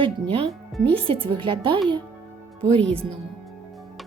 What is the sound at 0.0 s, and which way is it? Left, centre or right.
Speech, right.